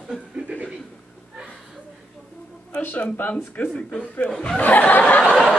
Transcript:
A šampanské si koupil.